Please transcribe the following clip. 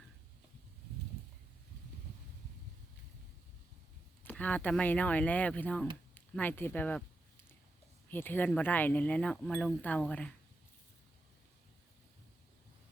หาแต่ไม้น้อยแล้วพี่น้อง ไม้ที่แบบเฮ็ดเฮือนบ่ได้นี่แหละเนาะมาลงเตาก็ได้